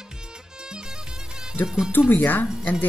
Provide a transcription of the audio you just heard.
De Koutoubia en